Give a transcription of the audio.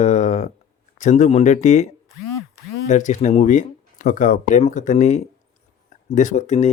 Chandu Mondeti direct చేసిన movie. ఒక ప్రేమ కథని, దేశభక్తిని.